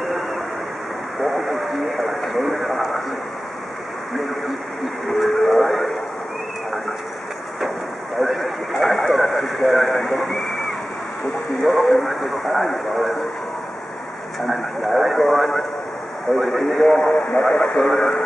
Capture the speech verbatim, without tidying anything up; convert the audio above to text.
Forderte sie als neunundachtzig vierundfünfzig null drei ein. Weil sich die Einsatzkriterien änderten, wurde C J neunzehnhunderteinunddreißig an die Gleise heute Ober-Matters.